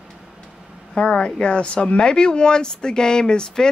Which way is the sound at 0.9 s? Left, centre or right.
Left.